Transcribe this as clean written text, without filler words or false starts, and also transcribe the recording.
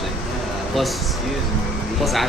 Yeah, Plus excuse me. Plus.